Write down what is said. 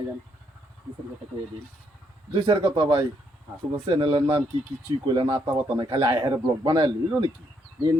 যান, কিসের কথা কয়ে দিন। দুই চার কথা ভাই। হ্যাঁ। তোমার চ্যানেলের নাম কি কিছুই কইলা না, আতা পাতা নাই, খালি আইহারে ব্লগ বানাইলি নাকি? দিন।